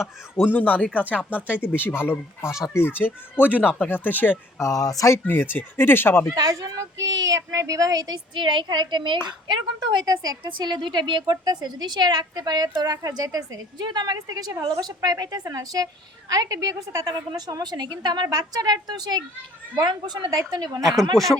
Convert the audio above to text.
অন্য নারীর কাছে আপনার চাইতে বেশি ভালোবাসা পেয়েছে, ওই জন্য আপনার কাছে সে সাইট নিয়েছে, এটাই স্বাভাবিক। তার জন্য কি আপনার বিবাহিত স্ত্রী রাইখার একটা মেয়ে এরকম তো হইতাছে, একটা ছেলে দুইটা বিয়ে করতেছে, যদি সে রাখতে পারে তো রাখা যাইতেছে। যেহেতু আমার কাছ থেকে সে ভালোবাসা প্রায় পাইতেছে না, সে আরেকটা বিয়ে করছে, তাতে আমার কোনো সমস্যা নেই। কিন্তু আমার বাচ্চাটার তো সে ভরণ পোষণের দায়িত্ব নিব না। আমার এখন প্রশ্ন।